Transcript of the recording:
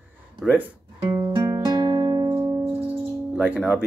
Riff, like an RB.